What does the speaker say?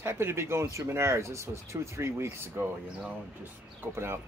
Happened to be going through Menards. This was 2-3 weeks ago, you know, just scoping out.